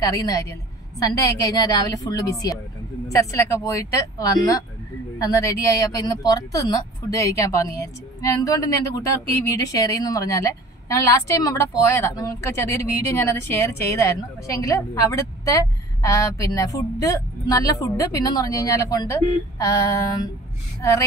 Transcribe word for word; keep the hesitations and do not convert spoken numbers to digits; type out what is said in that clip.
അറിയുന്ന കാര്യമല്ലേ. സൺഡേ ആയി കഴിഞ്ഞാൽ രാവിലെ ഫുള്ള് ബിസിയാണ്. ചർച്ചിലൊക്കെ പോയിട്ട് വന്ന് അന്ന് റെഡിയായി. അപ്പൊ ഇന്ന് പുറത്തുനിന്ന് ഫുഡ് കഴിക്കാൻ പോകാന്ന് വിചാരിച്ചു. ഞാൻ എന്തുകൊണ്ട് ഇന്ന് എന്റെ കൂട്ടുകാർക്ക് ഈ വീഡിയോ ഷെയർ ചെയ്യുന്നെന്ന് പറഞ്ഞാൽ, ഞങ്ങൾ ലാസ്റ്റ് ടൈം അവിടെ പോയതാ. നിങ്ങൾക്ക് ചെറിയൊരു വീഡിയോ ഞാനത് ഷെയർ ചെയ്തായിരുന്നു. പക്ഷേങ്കിൽ അവിടുത്തെ പിന്നെ ഫുഡ് നല്ല ഫുഡ്, പിന്നെന്ന് പറഞ്ഞു കഴിഞ്ഞാൽ കൊണ്ട്.